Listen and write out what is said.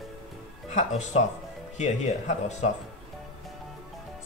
Hard or soft? Here, here, hard or soft?